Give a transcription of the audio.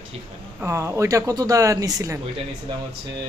ঠিক হয়নি। ওইটা কত দা নিছিলেন? ওইটা নিয়েছিলাম হচ্ছে।